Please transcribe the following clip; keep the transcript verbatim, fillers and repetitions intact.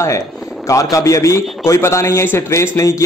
है। कार का भी अभी कोई पता नहीं है, इसे ट्रेस नहीं किया।